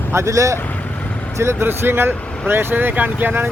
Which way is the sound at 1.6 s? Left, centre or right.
Right.